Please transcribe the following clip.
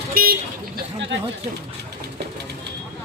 শান্তি হচ্ছে।